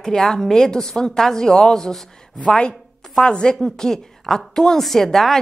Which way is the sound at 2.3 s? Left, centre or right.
Left.